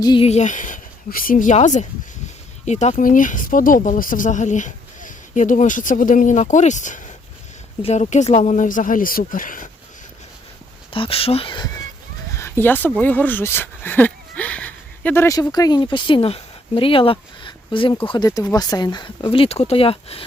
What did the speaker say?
Задіює всі м'язи. І так мені сподобалося взагалі. Я думаю, що це буде мені на користь. Для руки зламаної взагалі супер. Так що я собою горжусь. Я, до речі, в Україні постійно мріяла взимку ходити в басейн. Влітку то я